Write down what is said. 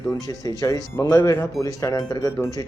246, Mangalvedha police ठाण्याअंतर्गत 200.